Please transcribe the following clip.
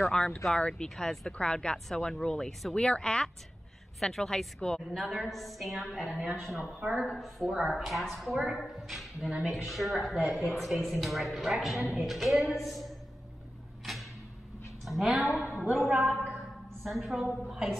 Armed guard because the crowd got so unruly. So we are at Central High School. Another stamp at a national park for our passport. I'm gonna make sure that it's facing the right direction. It is. Now, Little Rock Central High